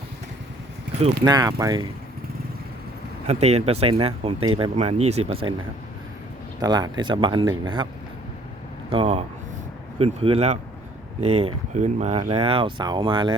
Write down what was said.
คืบหน้าไป ถ้าตีเป็นเปอร์เซ็นต์นะ ผมตีไปประมาณ 20%นะครับ ตลาดเทศบาล1นะครับ ก็ขึ้นพื้นแล้ว นี่พื้นมาแล้วเสามาแล้ว